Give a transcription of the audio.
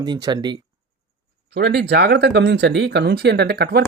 గమనించండి. చూడండి, జాగ్రత్తగా గమనించండి. ఇక్కడ నుంచి ఏంటంటే కట్ వర్క్.